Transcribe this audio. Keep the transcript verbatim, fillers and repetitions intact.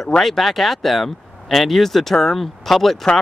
Right back at them and used the term public property.